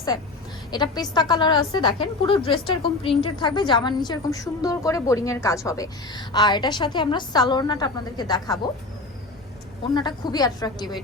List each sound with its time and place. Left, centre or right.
0.7 s a woman's voice: centre
9.9 s a woman's voice: centre